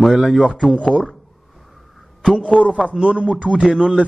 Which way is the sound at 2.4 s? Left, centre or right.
Left.